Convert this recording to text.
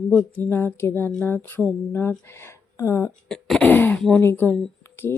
বদ্রীনাথ, কেদারনাথ, সোমনাথ, মণিকরণ কি।